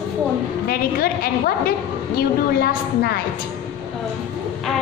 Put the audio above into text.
Phone. Very good. And what did you do last night? I